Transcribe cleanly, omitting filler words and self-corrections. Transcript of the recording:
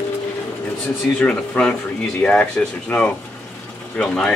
And since these are in the front for easy access, there's no real knife.